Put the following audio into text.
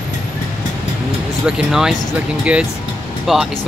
It's looking nice, it's looking good, but it's